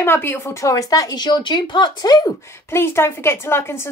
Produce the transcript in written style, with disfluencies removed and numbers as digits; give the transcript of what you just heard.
My beautiful Taurus, that is your June part 2. Please don't forget to like and